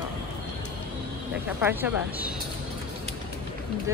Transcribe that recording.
Daqui a parte abaixo.